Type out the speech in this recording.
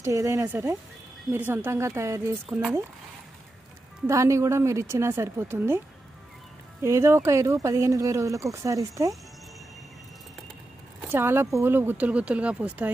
ఏదైనా సరే మీరు సొంతంగా తయారు చేసుకున్నది దాన్ని కూడా మీరు ఇచ్చినా సరిపోతుంది. ఏదో ఒక ఎరువు 15-20 రోజులకు ఒకసారి ఇస్తే చాలా పువ్వులు గుత్తులు గుత్తులుగా పూస్తాయి.